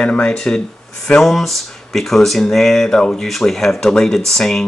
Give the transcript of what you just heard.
Animated films, because in there they'll usually have deleted scenes.